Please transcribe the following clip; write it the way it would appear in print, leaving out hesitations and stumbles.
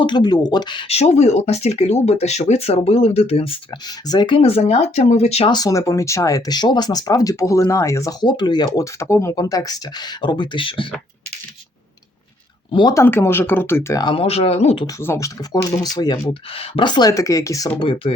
От люблю, от що ви от настільки любите, що ви це робили в дитинстві, за якими заняттями ви часу не помічаєте, що вас насправді поглинає, захоплює от в такому контексті робити щось. Мотанки може крутити, а може, ну тут знову ж таки в кожного своє буде. Браслетики якісь робити.